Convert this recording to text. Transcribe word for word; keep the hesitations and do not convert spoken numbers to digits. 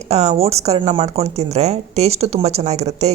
Oats ಕರ್ಡನ್ನ ಮಾಡ್ಕೊಂಡು ತಿಂದರೆ taste ತುಂಬ ಚೆನ್ನಾಗಿರುತ್ತೆ.